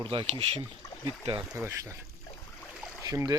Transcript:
Buradaki işim bitti arkadaşlar. Şimdi.